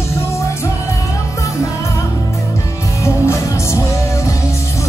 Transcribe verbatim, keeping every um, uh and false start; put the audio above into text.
The words right out of my mouth. Oh man, I swear it's true.